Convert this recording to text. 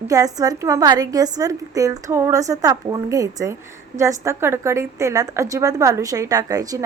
गॅसवर किंवा बारीक गॅसवर तेल थोडंसं तापवून घ्यायचं आहे. जास्त कडकडीत तेलात अजिबात बालुशाही टाकायची नाही.